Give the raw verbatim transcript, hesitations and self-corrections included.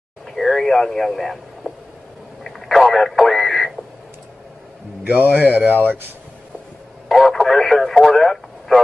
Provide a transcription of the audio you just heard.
Carry on, young man. Comment, please. Go ahead, Alex. Our permission for that.